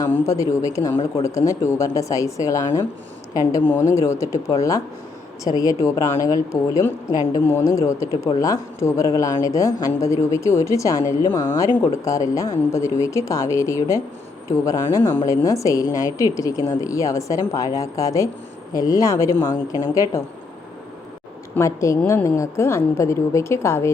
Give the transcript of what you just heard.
50 രൂപയ്ക്ക് നമ്മൾ കൊടുക്കുന്ന ട്യൂബറിന്റെ സൈസുകളാണ്. 2ഉം 3ഉം ഗ്രോത്ത് ടിപ്പുള്ള ചെറിയ ട്യൂബറാണുകൾ പോലും 2ഉം 3ഉം ഗ്രോത്ത് ടിപ്പുള്ള ട്യൂബറുകളാണിത്. 50 രൂപയ്ക്ക് ഒരു ചാനലിലും ആരും കൊടുക്കാറില്ല. 50 രൂപയ്ക്ക് കാവേരിയുടെ ട്യൂബറാണ് നമ്മളിന്ന് സെയിലിനായിട്ട് ഇട്ടിരിക്കുന്നത്. ഈ അവസരം പാഴാക്കാതെ എല്ലാവരും വാങ്ങിക്കണം കേട്ടോ. മറ്റെങ്ങും നിങ്ങൾക്ക് 50 രൂപയ്ക്ക് കാവേരി.